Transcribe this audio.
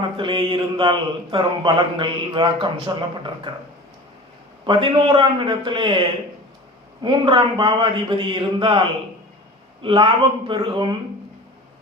இருந்தால் தரும் பலன்கள் விளக்கம் சொல்லப்பட்டிருக்கிறது. 11ஆம் இடத்திலே மூன்றாம் பாவாதிபதி இருந்தால் லாபம் பெருகும்.